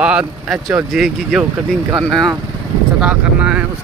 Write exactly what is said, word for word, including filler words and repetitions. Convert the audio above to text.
बाद एच और जे की जो कटिंग करना, सता करना है उस।